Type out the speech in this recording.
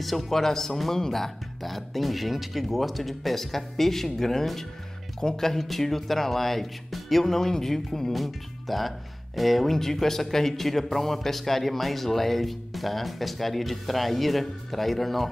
Seu coração mandar, tá? Tem gente que gosta de pescar peixe grande com carretilha ultralight. Eu não indico muito, tá? Eu indico essa carretilha para uma pescaria mais leve, tá? Pescaria de traíra, traíra.